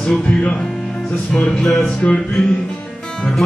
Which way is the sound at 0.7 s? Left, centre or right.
Centre.